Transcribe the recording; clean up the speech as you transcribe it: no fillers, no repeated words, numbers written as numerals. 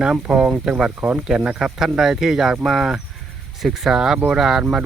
น้ำพองจังหวัดขอนแก่นนะครับ ท่านใดที่อยากมา ศึกษาโบราณมา